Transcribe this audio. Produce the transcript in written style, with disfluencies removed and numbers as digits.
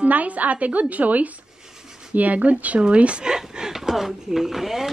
Nice, ate. Good choice. Yeah, good choice. Okay, and